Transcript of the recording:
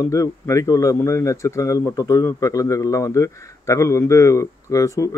வந்து நடிக்க உள்ள முன்னணி நட்சத்திரங்கள் மற்றும் தொழில்நுட்ப கலைஞர்கள்லாம் வந்து தகவல் வந்து.